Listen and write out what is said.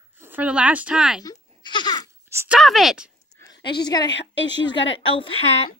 For the last time. Stop it! And she's got an elf hat.